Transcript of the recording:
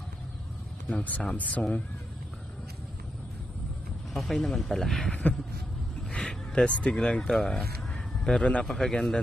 Ng Samsung. Okay naman pala. Testing lang to ah. Pero napakaganda.